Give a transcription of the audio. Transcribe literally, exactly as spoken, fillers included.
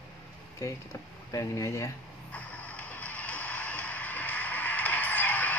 Oke, kita pakai yang ini aja ya.